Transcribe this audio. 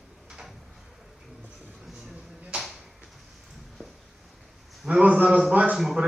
Ми вас зараз бачимо.